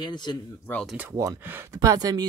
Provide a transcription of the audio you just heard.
Anything rolled into one. The pattern.